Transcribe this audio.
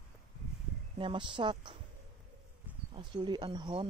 Neem een zak. Als jullie een hond.